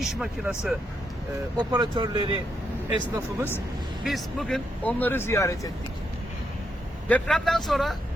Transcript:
İş makinesi operatörleri esnafımız. Biz bugün onları ziyaret ettik. Depremden sonra